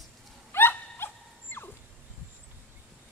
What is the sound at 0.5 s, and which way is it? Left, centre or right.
Dog, left.